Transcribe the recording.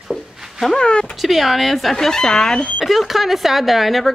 Come on. To be honest, I feel sad. I feel kind of sad that I never